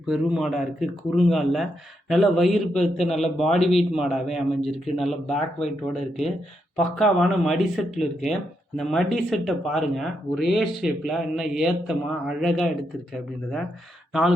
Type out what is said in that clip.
பெருமாடாக இருக்குது. குறுங்காலில் நல்ல வயிறு பெருத்த நல்ல பாடி வெயிட் மாடாகவே அமைஞ்சிருக்கு. நல்ல பேக் வெயிட்டோடு இருக்குது. பக்காவான மடி செட்டில் இருக்குது. அந்த மடி செட்டை பாருங்கள், ஒரே ஷேப்பில் என்ன ஏத்தமாக அழகாக எடுத்திருக்கு அப்படின்றத. நாலு.